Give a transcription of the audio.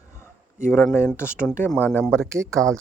ఎవరన్నా ఇంట్రెస్ట్ ఉంటే మా నెంబర్కి కాల్.